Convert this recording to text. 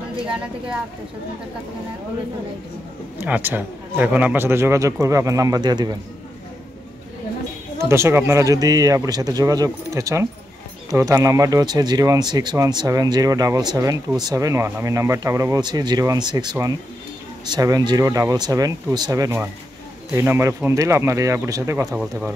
যেখানে থেকে আত্মীয় স্বজনদের কাছে কিনা ঘুরে চলে এসেছি। আচ্ছা, তো এখন আপনার সাথে যোগাযোগ করবে, আপনার নাম্বার দিয়ে দিবেন। তো দর্শক, আপনারা যদি এই আপুর সাথে যোগাযোগ করতে চান তো তার নাম্বারটি হচ্ছে 01617077271। আমি নাম্বারটা আবারও বলছি, 01617077271। তো এই নাম্বারে ফোন দিলে আপনার এই আপুর সাথে কথা বলতে পারবেন।